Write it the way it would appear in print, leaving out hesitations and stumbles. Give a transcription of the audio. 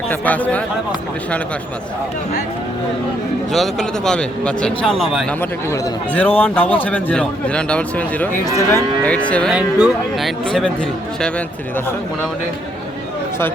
একটা 5 মাস, একটা 5.5 মাস। যোগাযোগ করলে তো পাবে বাচ্চা। ইনশাআল্লাহ ভাই। নাম্বারটা একটু বলে দেন। 01770। 01770। 87। 87। 92। 92। 73। 73। দর্শক, মোটামুটি 6।